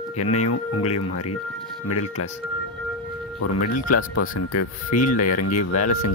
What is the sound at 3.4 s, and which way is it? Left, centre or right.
Speech, left.